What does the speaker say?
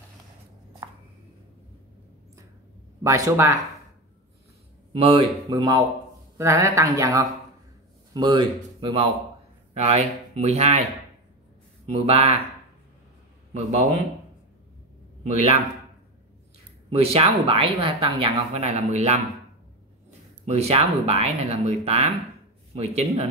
Bài số 3, 10, 11, chúng ta thấy nó tăng dần không? 10, 11, rồi 12, 13, 14, 15, 16, 17, chúng ta tăng dần không? Cái này là 15, 16, 17, này là 18, 19.